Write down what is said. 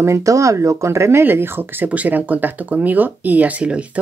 Momento habló con Reme, le dijo que se pusiera en contacto conmigo y así lo hizo.